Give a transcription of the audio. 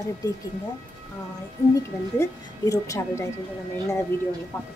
எப்படி இருக்கீங்க? இன்றைக்கி வந்து யூரோப் ட்ராவல் டைரியில் நம்ம என்ன வீடியோ வந்து பார்க்க